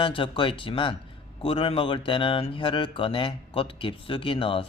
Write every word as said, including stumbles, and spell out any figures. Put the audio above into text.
접고 있지만 꿀을 먹을 때는 혀를 꺼내 꽃 깊숙이 넣어서.